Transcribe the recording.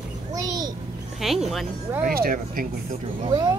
Wait. Penguin. I used to have a penguin filter a long time.